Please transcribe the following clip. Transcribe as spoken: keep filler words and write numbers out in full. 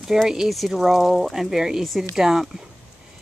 Very easy to roll and very easy to dump.